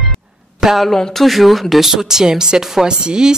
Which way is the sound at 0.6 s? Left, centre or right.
Centre.